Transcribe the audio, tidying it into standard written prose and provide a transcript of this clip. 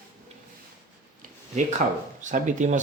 રેખાઓ સાબિતીમાં.